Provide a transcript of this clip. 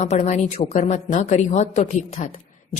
પડવાની છોકરમત ન કરી હોત તો ઠીક થાત.